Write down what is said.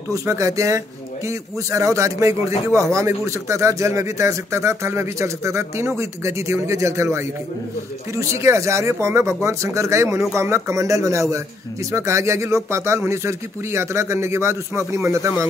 तो उसमें कहते हैं कि उस ऐरावत हाथी में एक गुण थी कि वो हवा में भी उड़ सकता था, जल में भी तैर सकता था, थल में भी चल सकता था। तीनों की गति थी उनके जल थल वायु की। फिर उसी के हजारवें पाँव में भगवान शंकर का एक मनोकामना कमंडल बना हुआ है, जिसमें कहा गया कि लोग पाताल मुनेश्वर की पूरी यात्रा करने के बाद उसमें अपनी मन्नतें मांग।